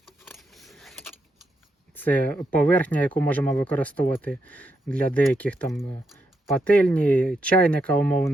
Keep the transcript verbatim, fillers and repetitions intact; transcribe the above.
Це поверхня, яку можемо використовувати для деяких там пательні, чайника умовно.